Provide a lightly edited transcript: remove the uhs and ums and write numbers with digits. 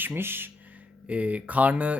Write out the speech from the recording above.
Şişmiş, karnı.